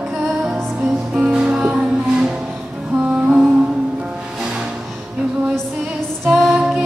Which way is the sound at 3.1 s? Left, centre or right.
Centre.